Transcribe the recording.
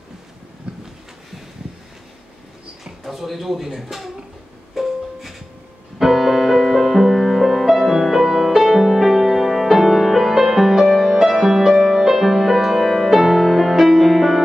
La solitudine.